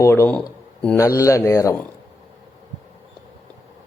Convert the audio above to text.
போடும் நல்ல நேரம்.